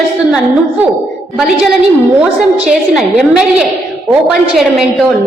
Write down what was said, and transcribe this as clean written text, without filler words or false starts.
చేస్తున్న నువ్వు బలిజలని మోసం చేసిన ఎమ్మెల్యే ఓపెన్ చేయడం ఏంటో.